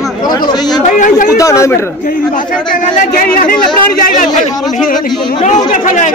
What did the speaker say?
कुत्था होना metre? JEE असें लब्भना निं चाहिदा इत्थै। जो देखा जाएगा।